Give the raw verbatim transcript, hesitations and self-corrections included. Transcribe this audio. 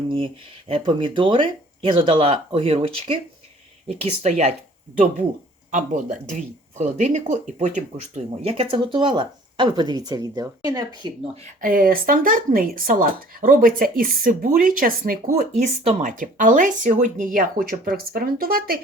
Е, Помідори, я додала огірочки, які стоять добу або дві в холодильнику, і потім куштуємо. Як я це готувала? А ви подивіться відео. Мені необхідно. Е, Стандартний салат робиться із цибулі, часнику і з томатів. Але сьогодні я хочу проекспериментувати.